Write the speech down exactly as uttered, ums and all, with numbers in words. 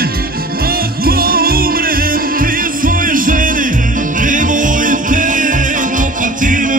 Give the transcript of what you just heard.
Ako umrem prije svoje žene, nemojte je kopati.